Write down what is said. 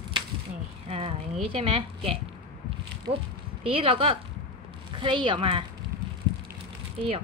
นี่อย่างนี้ใช่ไหมแกะ ปุ๊บทีนี้เราก็ คลี่ออกมา คลี่ออก